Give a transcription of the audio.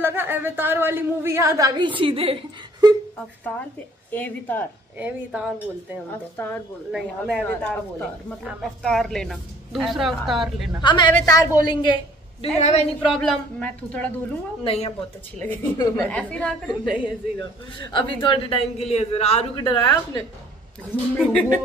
लगा अवतार वाली मूवी याद आ गई सीधे। अवतार के एवितार, एवितार बोलते हैं हम तो। अवतार बोलते नहीं, हम अवतार बोलेंगे। मतलब अवतार लेना, दूसरा अवतार लेना। हम अवतार बोलेंगे। Do you have any problem? मैं थोड़ा धो लूंगा। नहीं, आप बहुत अच्छी लग रही हो। मैं ऐसे ही रहा करूं? नहीं, ऐसे ही रहो। अभी थोड़े टाइम के लिए। जरा आरू को डराया आपने?